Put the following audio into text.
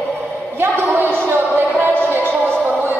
Я думаю, що найкраще, якщо ми сплануємо.